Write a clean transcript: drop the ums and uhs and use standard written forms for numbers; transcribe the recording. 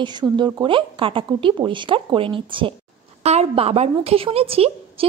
সুন্দর করে কাটাকুটি পরিষ্কার করে নিচ্ছে। আর বাবার মুখে শুনেছি যে